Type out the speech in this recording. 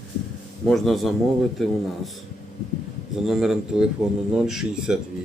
Можна замовити у нас за номером телефону 068.